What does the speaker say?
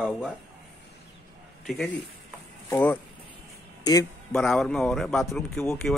हुआ है, ठीक है जी। और एक बराबर में और है बाथरूम के, वो केवल।